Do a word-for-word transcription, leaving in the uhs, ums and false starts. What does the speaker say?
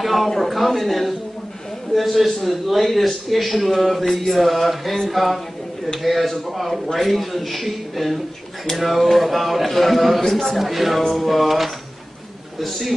Y'all for coming, and this is the latest issue of the uh, Hancock. It has about raising sheep and, you know, about, uh, you know, uh, the sea.